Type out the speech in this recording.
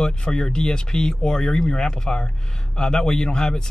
For your DSP or even your amplifier. That way you don't have it.